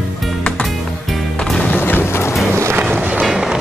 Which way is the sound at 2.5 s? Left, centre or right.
Right.